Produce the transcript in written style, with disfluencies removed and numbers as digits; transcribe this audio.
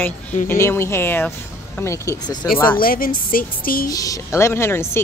And then we have, how many kicks? It's 1160. 1160.